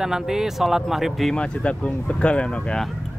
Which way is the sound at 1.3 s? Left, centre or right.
Centre.